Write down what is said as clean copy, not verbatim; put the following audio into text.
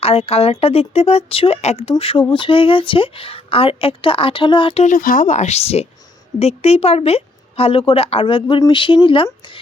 আর কালারটা দেখতে পাচ্ছ একদম সবুজ হয়ে গেছে, আর একটা আঠালো আঠালো ভাব আসছে, দেখতেই পারবে। ভালো করে আরও একবার মিশিয়ে নিলাম।